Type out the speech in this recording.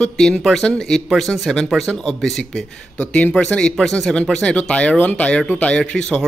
10%, 8%, 7% of basic pay। তো 10%, 8%, 7% এইটো tier 1, tier 2, tier 3 চহৰ।